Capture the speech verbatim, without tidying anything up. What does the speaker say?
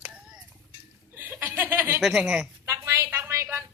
เป็นยังไง ตักไม้ตักไม้ก่อน